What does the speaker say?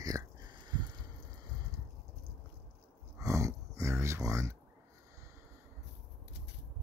Here. Oh, there is one.